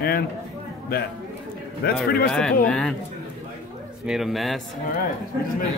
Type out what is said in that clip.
And that. That's pretty much the pull. Man. It's made a mess. All right. We just made